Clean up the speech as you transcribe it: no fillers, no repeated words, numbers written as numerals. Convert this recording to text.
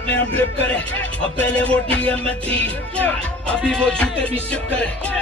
में हम ड्रिप करें। अब पहले वो डीएम में थी, अभी वो जूते भी शिप करे।